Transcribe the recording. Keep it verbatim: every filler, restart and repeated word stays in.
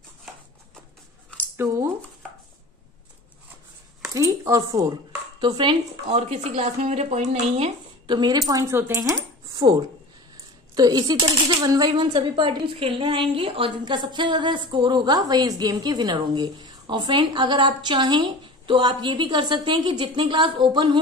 To, three और four. तो friends और किसी ग्लास में मेरे पॉइंट नहीं है, तो मेरे पॉइंट्स होते हैं फोर। तो इसी तरीके से one by one सभी पार्टीज खेलने आएंगे और जिनका सबसे ज्यादा स्कोर होगा वही इस गेम के विनर होंगे। और फ्रेंड अगर आप चाहें तो आप ये भी कर सकते हैं कि जितने ग्लास ओपन हो।